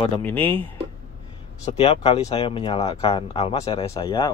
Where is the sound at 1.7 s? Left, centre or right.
Centre.